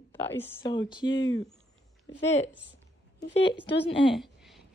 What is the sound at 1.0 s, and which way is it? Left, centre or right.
Speech, left.